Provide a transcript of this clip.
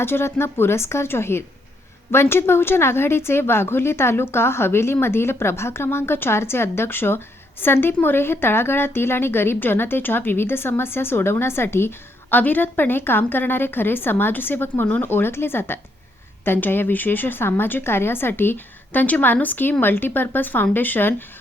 राजरत्न पुरस्कार जाहीर. वंचित बहुजन आघाडीचे वाघोली तालुका हवेलीमधील प्रभाग क्रमांक 4चे अध्यक्ष संदीप मोरे हे तळागाळातील आणि गरीब जनतेच्या विविध समस्या सोडवण्यासाठी अविरतपणे काम करणारे खरे समाजसेवक म्हणून ओळखले जातात. त्यांच्या या विशेष सामाजिक कार्यासाठी त्यांची माणुसकी मल्टीपर्पज फाउंडेशन.